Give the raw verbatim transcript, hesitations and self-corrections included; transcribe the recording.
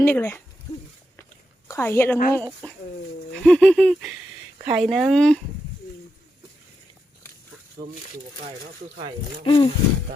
นี่ก็เลย ไข่เห็ดละงู เออ ไข่หนึ่ง สมคือไข่เนาะคือไข่เนาะ อืม